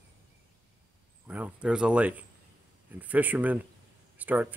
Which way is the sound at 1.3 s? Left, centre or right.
Centre.